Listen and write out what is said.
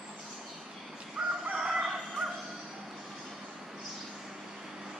(no speech)